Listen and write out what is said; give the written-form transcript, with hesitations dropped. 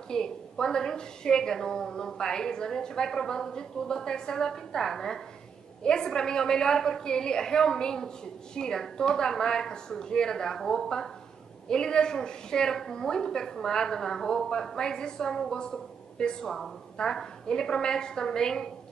Que quando a gente chega num país, a gente vai provando de tudo até se adaptar, né? Esse pra mim é o melhor porque ele realmente tira toda a marca, sujeira da roupa. Ele deixa um cheiro muito perfumado na roupa, mas isso é um gosto pessoal, tá? Ele promete também